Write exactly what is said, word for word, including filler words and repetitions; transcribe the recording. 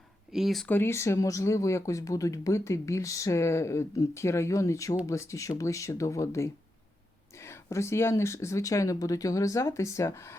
І скоріше, можливо, якось будуть бити більше е, ті райони чи області, що ближче до води. Росіяни ж, звичайно, будуть огризатися.